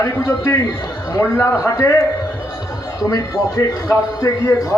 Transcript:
কালী পুজোর দিন মোল্লার হাটে তুমি পকেট কাটতে গিয়ে।